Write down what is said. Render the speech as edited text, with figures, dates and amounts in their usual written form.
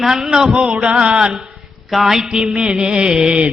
नन्न होड़ान कायती मेने।